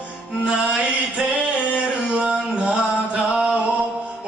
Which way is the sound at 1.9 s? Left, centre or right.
Centre.